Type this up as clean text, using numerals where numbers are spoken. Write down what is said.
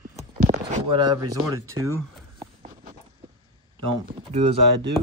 So what I've resorted to, don't do as I do.